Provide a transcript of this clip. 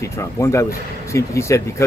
Trump. One guy he said because